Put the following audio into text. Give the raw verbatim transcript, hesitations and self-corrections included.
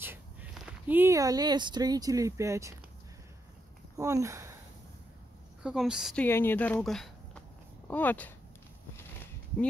И аллея строителей пять. Вон в каком состоянии дорога. Вот.